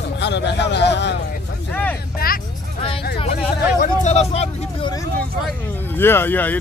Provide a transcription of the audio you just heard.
What did he tell us, Roderick? He built engines, right? Yeah.